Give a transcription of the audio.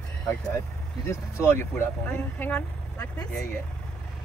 Okay. You just slide your foot up on it. Hang on, like this? Yeah.